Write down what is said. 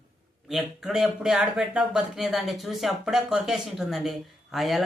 ఎక్కడ ఎప్పుడు ఆడపెట్టినా బతికినేదండి. చూసి అప్పుడే కొరికేసి ఉంటుందండి. ఆ ఎలక.